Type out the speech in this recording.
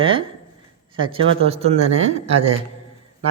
సత్యవతి వస్తుందని అదే.